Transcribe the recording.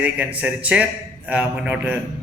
അനുസരിച്ച് മുന്നോട്ട്.